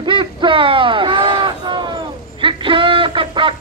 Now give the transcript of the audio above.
शिक्षक.